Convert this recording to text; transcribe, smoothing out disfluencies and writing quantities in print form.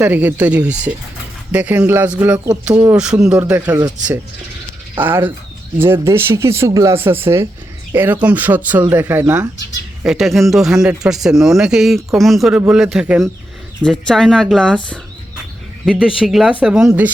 তারিখে তৈরি হয়েছে। দেখেন গ্লাসগুলো কত সুন্দর দেখা যাচ্ছে। আর যে দেশি কিছু গ্লাস আছে এরকম সচ্ছল দেখায় না, এটা কিন্তু 100%। অনেকেই কমন করে বলে থাকেন যে চায়না গ্লাস, বিদেশি গ্লাস এবং দেশি।